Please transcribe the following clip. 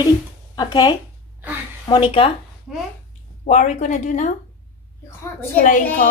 Okay, Monica, what are we gonna do now? You can't Playing.